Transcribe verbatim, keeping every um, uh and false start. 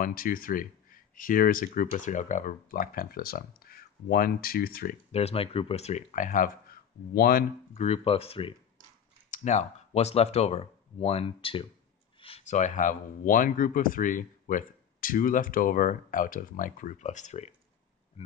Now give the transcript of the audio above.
One, two, three. Here is a group of three. I'll grab a black pen for this one. One, two, three. There's my group of three. I have one group of three. Now, what's left over? One, two. So I have one group of three with two left over out of my group of three.